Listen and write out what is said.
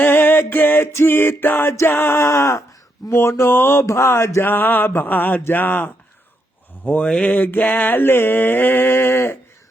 গেছি তাজা, মনো ভাজা ভাজা হয়ে গেলে।